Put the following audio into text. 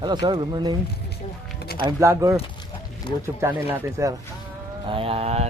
Hello sir, good morning. I'm vlogger. YouTube channel natin, sir. Ayan.